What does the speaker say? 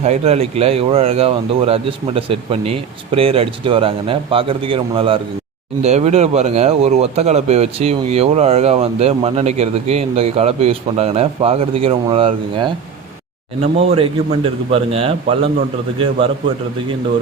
ஹைட்ராலிக்கில் எவ்வளோ அழகாக வந்து ஒரு அட்ஜஸ்ட்மெண்ட்டை செட் பண்ணி ஸ்ப்ரேயர் அடிச்சுட்டு வராங்கன்னு பார்க்குறதுக்கே ரொம்ப நல்லா இருக்குங்க. இந்த வீடியோ பாருங்கள், ஒரு ஒத்த கலப்பை வச்சு இவங்க எவ்வளோ அழகாக வந்து மண் அணைக்கிறதுக்கு இந்த கலப்பை யூஸ் பண்ணுறாங்கன்னு பார்க்குறதுக்கே ரொம்ப நல்லா இருக்குங்க. என்னமோ ஒரு எக்யூப்மெண்ட் இருக்குது பாருங்கள், பள்ளம் தோண்டுறதுக்கு, வரப்பு வெட்டுறதுக்கு இந்த ஒரு.